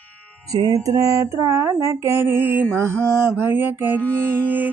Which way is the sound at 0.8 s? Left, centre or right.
Right.